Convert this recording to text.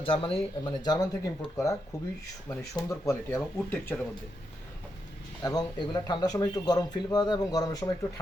Germany মানে German থেকে import করা, খুবই মানে সুন্দর কোয়ালিটি এবং উড টেক্সচারের মধ্যে। এবং এগুলো ঠান্ডার সময় একটু গরম ফিল পাওয়া যায় এবং গরমের সময় একটু।